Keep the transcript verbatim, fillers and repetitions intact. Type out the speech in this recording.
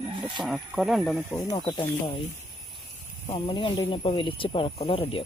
പഴക്കൊല ഉണ്ടോന്ന് പോയി നോക്കട്ടെ എന്തായി. അമ്മണി കണ്ടു കഴിഞ്ഞപ്പോൾ വലിച്ച് പഴക്കൊല റെഡിയാക്കും.